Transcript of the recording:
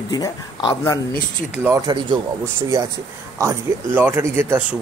দিনে আপনার নিশ্চিত লটারি যোগ অবশ্যই আছে। আজকে লটারি জেতার শুভ।